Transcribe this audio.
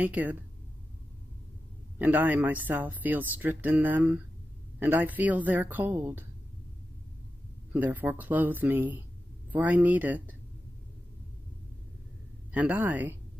Naked. And I myself feel stripped in them, and I feel their cold. Therefore clothe me, for I need it. And I,